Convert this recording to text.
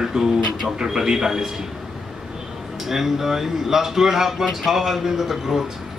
To Dr. Pradeep and his team. And in last 2.5 months, how has been the growth?